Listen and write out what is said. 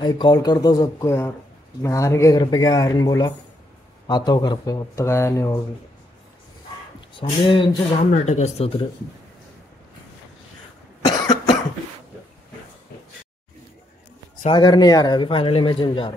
I call करता हूँ सबको यार। मैं आर्यन के घर पे गया, आर्यन बोला आता हूँ घर पे, अब तक आया नहीं होगी। साले यांचे जाम नाटक असतात रे। सागर नहीं आ रहा है अभी, फाइनली मैं जिम जा रहा हूँ।